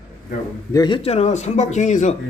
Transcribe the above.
내가 했잖아. 삼각형에서.